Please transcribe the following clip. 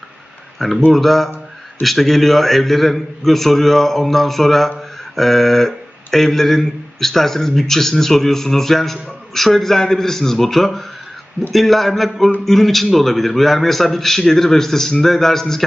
Hani burada işte geliyor, evlerin soruyor. Ondan sonra evlerin isterseniz bütçesini soruyorsunuz. Yani şöyle dizayn edebilirsiniz botu. Bu illa emlak ürün için de olabilir. Bu yani mesela bir kişi gelir web sitesinde, dersiniz ki